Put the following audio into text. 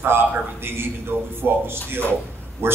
Top, everything, even though we fought, we still were.